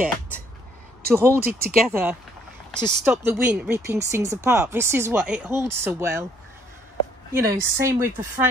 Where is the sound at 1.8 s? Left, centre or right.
Centre.